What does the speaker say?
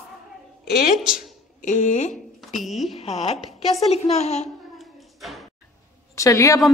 HAT hat कैसे लिखना है। चलिए अब हम